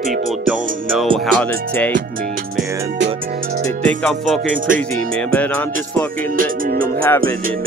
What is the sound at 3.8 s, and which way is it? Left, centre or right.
Music, centre.